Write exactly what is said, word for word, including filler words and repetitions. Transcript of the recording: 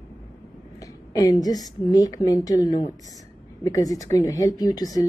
And just make mental notes, because it's going to help you to select.